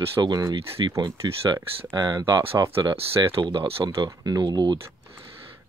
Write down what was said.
It's still going to read 3.26, and that's after it's settled, that's under no load.